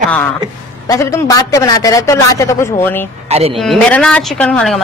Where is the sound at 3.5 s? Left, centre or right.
Centre.